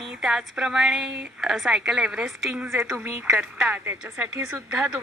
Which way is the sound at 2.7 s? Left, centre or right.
Right.